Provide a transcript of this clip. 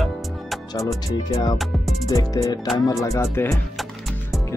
चलो ठीक है, आप देखते हैं, टाइमर लगाते हैं।